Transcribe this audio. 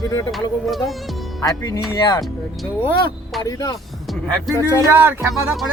ভিডিওটা ভালো করে বলে দাও। Happy new year. একদম, ও পারি না। Happy new year. খেপাদা করে।